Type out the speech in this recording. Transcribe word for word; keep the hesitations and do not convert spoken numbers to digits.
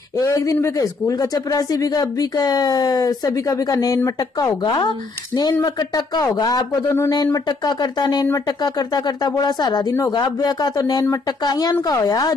एक दिन भी के स्कूल का चपरासी भी का भी का सभी का भी का नैन में टक्का होगा, नैन में टक्का होगा। आपको दोनों नैन में टक्का करता नैन में टक्का करता करता बोला सारा दिन होगा। अब का तो नैन में टक्का इयान का होया।